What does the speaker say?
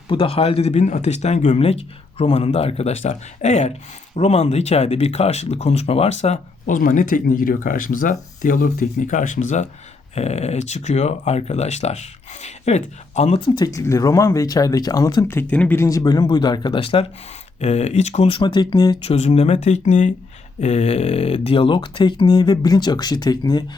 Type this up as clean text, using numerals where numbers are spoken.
Bu da Halide Edip'in Ateşten Gömlek romanında arkadaşlar. Eğer romanda, hikayede bir karşılıklı konuşma varsa o zaman ne tekniği giriyor karşımıza? Diyalog tekniği karşımıza çıkıyor arkadaşlar. Evet, anlatım teknikleri, roman ve hikayedeki anlatım tekniğinin birinci bölüm buydu arkadaşlar. İç konuşma tekniği, çözümleme tekniği, diyalog tekniği ve bilinç akışı tekniği.